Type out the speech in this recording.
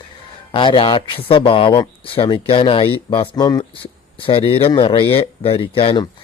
ആ രാക്ഷസഭാവം ശമിക്കാനായി ഭസ്മം ശരീരം നിറയെ ധരിക്കാനും.